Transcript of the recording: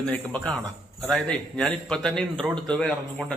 എഴുന്നേക്കുമ്പോ കാണാം. അതായത് ഞാൻ ഇപ്പൊ തന്നെ ഇൻട്രോ എടുത്തത് വേറെ ഒന്നും കൊണ്ടല്ല.